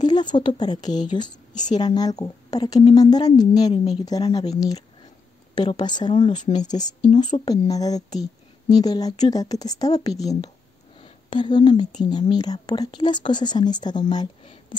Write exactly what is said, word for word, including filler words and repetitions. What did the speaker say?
Di la foto para que ellos hicieran algo, para que me mandaran dinero y me ayudaran a venir. Pero pasaron los meses y no supe nada de ti, ni de la ayuda que te estaba pidiendo. Perdóname, Tina, mira, por aquí las cosas han estado mal.